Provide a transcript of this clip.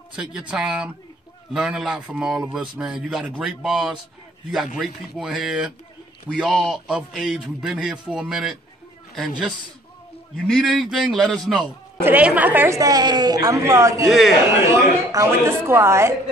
Take your time. Learn a lot from all of us, man. You got a great boss. You got great people in here. We all of age. We've been here for a minute. And just, you need anything, let us know. Today's my first day. I'm vlogging. Yeah. I'm with the squad.